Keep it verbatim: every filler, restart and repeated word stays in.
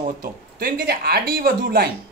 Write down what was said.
હતો. તો એમ કે છે આડી વધુ લાઈન.